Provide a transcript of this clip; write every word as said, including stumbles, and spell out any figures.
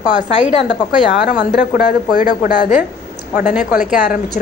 Side அந்த பக்கம் யாரும் வந்துடக்கூடாது, போயிடக்கூடாது. உடனே குலைக்க ஆரம்பிச்சிரும்.